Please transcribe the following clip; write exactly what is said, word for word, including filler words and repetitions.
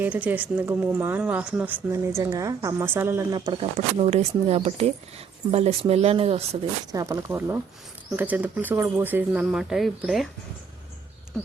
అయితే చేస్తుంది. గుమగుమా అని వాసన వస్తుంది నిజంగా. ఆ మసాలాలన్నీ అప్పటికప్పుడు నూరేసింది కాబట్టి భలే స్మెల్ అనేది వస్తుంది చేపల కూరలో. ఇంకా చింతపులుసు కూడా పోసేసింది అనమాట ఇప్పుడే.